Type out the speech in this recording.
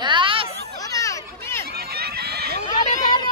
Yes!